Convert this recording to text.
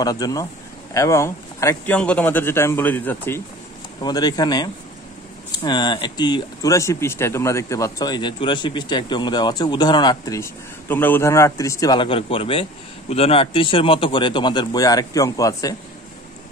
করার জন্য। এবং আরেকটি অঙ্ক তোমাদের যেটা আমি বলে দিতে চাচ্ছি, তোমাদের এখানে একটি 84 পৃষ্ঠায় তোমরা দেখতে পাচ্ছ, এই যে 84 পৃষ্ঠায় একটি অঙ্ক দেওয়া আছে, উদাহরণ 38। তোমরা উদাহরণ 38টি ভালো করে করবে। উদাহরণ 38-এর মতো করে তোমাদের বইয়ে আরেকটি অঙ্ক আছে।